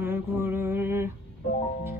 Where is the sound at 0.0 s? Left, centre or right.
Centre.